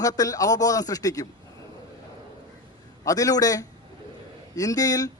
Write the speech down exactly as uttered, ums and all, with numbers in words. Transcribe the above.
സമൂഹത്തിൽ അവബോധം സൃഷ്ടിക്കും. അതിലൂടെ ഇന്ത്യയിൽ.